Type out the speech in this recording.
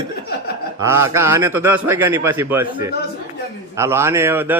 હા, કા આને તો 10 વાગ્યાની પાછી બસ છે. હાલો, આને હવે 10.